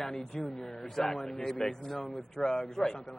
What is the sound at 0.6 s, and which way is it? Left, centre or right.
Speech, centre.